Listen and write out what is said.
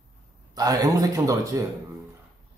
아, 앵무새 키운다 그랬지?